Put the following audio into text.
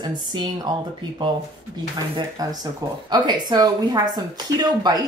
And seeing all the people behind it, that is so cool. Okay, so we have some KetoBites.